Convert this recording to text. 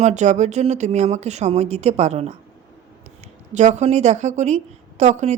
তোমার জবের জন্য তুমি আমাকে সময় দিতে পারো না। যখনই দেখা করি তখনই।